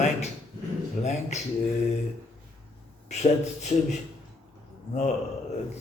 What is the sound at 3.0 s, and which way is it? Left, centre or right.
Speech, left.